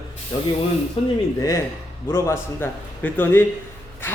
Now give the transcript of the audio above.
여기 온 손님인데 물어봤습니다. 그랬더니 다.